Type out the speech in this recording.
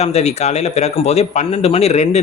தேதி காலையில் பிறக்கும் போதே 12 மணி 2